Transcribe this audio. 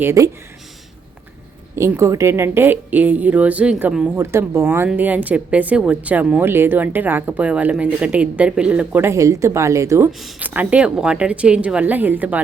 ఇంకొకటి ఏంటంటే ఈరోజు ఇంకా ముహూర్తం బాగుంది అని చెప్పేసి వచ్చాము. లేదు అంటే రాకపోయే వాళ్ళం. ఎందుకంటే ఇద్దరు పిల్లలకు కూడా హెల్త్ బాగాలేదు. అంటే వాటర్ చేంజ్ వల్ల హెల్త్ బాగాలేదు.